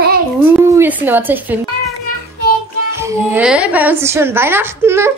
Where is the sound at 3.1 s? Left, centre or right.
Centre.